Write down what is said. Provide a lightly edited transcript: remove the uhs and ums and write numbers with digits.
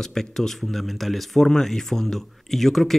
Aspectos fundamentales, forma y fondo. Y yo creo que